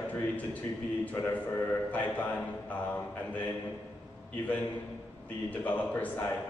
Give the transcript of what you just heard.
To Tweepy, Twitter for Python, and then even the developer side.